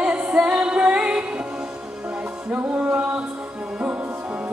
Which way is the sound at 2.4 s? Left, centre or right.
Right.